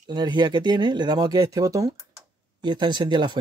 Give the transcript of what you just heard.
La energía que tiene, le damos aquí a este botón y está encendida la fuente.